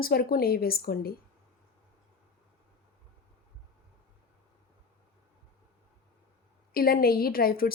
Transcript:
వరకు నెయ్యి వేసుకోండి. ఇలా నెయ్యి, డ్రై ఫ్రూట్స్.